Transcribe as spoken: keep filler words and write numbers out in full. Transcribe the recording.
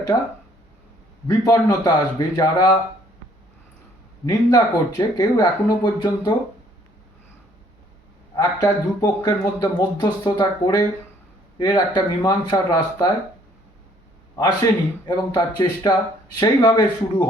একটা বিপন্নতা আসবে। যারা নিন্দা করছে, কেউ এখনো পর্যন্ত একটা দুপক্ষের মধ্যে মধ্যস্থতা করে এর একটা মীমাংসার রাস্তায় আসেনি এবং তার চেষ্টা সেইভাবে শুরু।